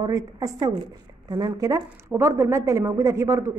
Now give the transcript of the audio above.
السوائل. تمام كده. وبرده المادة اللي موجودة فيه برده.